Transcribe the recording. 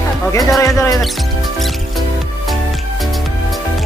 괜찮아, 괜찮아, 괜찮아.